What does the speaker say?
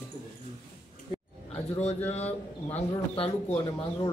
આજરોજ માંગરોળ તાલુકો અને માંગરોળ.